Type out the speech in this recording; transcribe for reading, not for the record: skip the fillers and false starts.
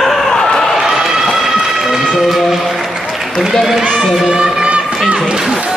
Service over. 11-7, Italy.